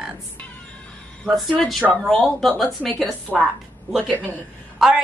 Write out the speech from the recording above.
Let's do a drum roll, but let's make it a slap. Look at me. All right.